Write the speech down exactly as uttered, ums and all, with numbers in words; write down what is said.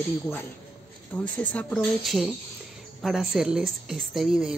Igual. Entonces aproveché para hacerles este video.